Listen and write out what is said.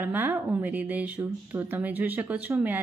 દાળમાં ઉમેરી દઈશું. તો તમે જોઈ શકો છો, મેં આ